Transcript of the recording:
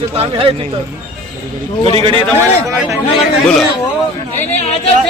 आम्ही आहे तिथं. घडी घडी. बोला.